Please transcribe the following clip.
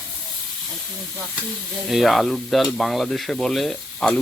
এই আলুর ডাল বাংলাদেশে বলে আলু।